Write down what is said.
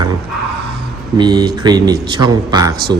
ง มีคลินิกช่องปากสู